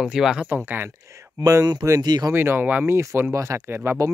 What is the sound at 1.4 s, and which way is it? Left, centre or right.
Speech, right.